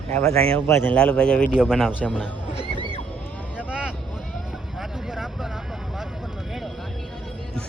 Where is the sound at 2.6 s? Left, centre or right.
Centre.